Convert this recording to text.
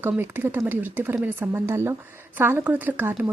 వ్యక్తిగత మరియు వృత్తిపరమైన సంబంధాల్లో సానుకూలతలకు కారణం.